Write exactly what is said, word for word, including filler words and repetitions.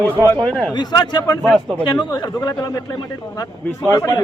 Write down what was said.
વિશ્વાસ હોય ને. વિશ્વાસ છે, પણ બસ તો પછી. એનો અડધો કલાક પહેલા એટલા માટે વાત વિશ્વાસ.